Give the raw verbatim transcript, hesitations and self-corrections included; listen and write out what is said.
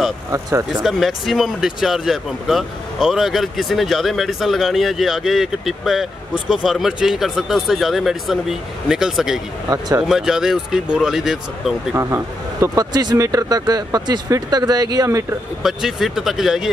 अच्छा अच्छा। इसका मैक्सिमम डिस्चार्ज है पंप का। और अगर किसी ने ज़्यादा मेडिसिन लगानी है, ये आगे एक टिप है, उसको फार्मर चेंज कर सकता है, उससे ज़्यादा मेडिसिन भी निकल सकेगी। अच्छा, वो मैं ज़्यादा उसकी बोर वाली दे सकता हूँ टिप। हाँ हाँ। तो पच्चीस मीटर तक, पच्चीस फीट तक जाएगी या मीटर? पच्चीस फीट तक जाएगी।